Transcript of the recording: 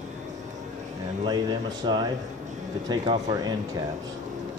And lay them aside to take off our end caps.